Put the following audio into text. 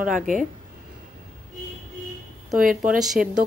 আগে। তো এরপরে সেদ্ধ।